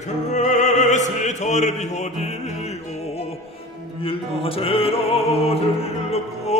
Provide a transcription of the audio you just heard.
Che si tardi, oh Dio, mi lacerate il.